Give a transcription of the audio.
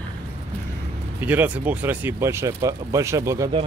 Федерации бокса России большая, большая благодарность.